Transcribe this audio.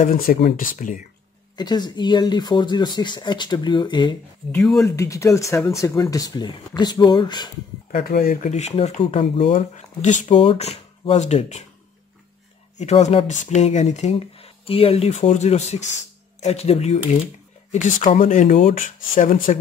7-segment display. It is ELD406HWA dual digital 7-segment display. This board, Petra air conditioner, 2-ton blower, this board was dead. It was not displaying anything. ELD406HWA. It is common anode 7-segment.